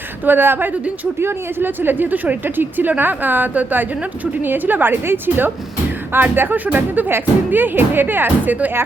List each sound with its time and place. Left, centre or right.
0.3 s speech: right